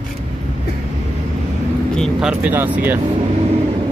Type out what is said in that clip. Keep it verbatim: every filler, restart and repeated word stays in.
Keyin torpedasiga.